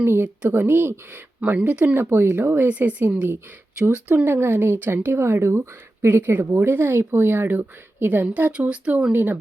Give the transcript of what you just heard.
ఎత్తుకొని మండుతున్న పొయ్యిలో వేసేసింది. చూస్తుండగానే చంటివాడు పిడికెడు బూడిద అయిపోయాడు. ఇదంతా చూస్తూ ఉండిన.